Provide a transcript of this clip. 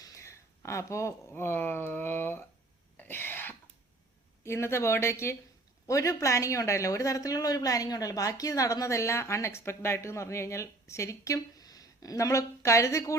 അപ്പോൾ ഇന്നത്തെ ബർത്ത്ഡേക്ക് ഒരു പ്ലാനിങ്ങും ഉണ്ടായില്ല, ഒരു തരത്തിലുള്ള ഒരു പ്ലാനിങ്ങും ഉണ്ടായില്ല. ബാക്കി നടന്നതെല്ലാം അൺഎക്സ്പെക്റ്റഡ് ആയിട്ട് എന്ന് പറഞ്ഞു കഴിഞ്ഞാൽ ശരിക്കും നമ്മൾ കരുതി.